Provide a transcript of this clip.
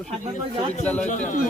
উচ্চ বিদ্যালয়তে।